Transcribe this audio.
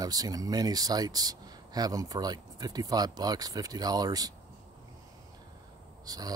I've seen many sites have them for like 55 bucks, $50. So